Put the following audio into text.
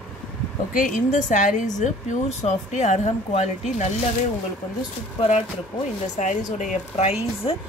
Okay, இந்த sarees pure softy Arham quality நல்லாவே உங்களுக்கு வந்து சூப்பராக இருக்கும். இந்த சாரீஸோடைய ப்ரைஸு.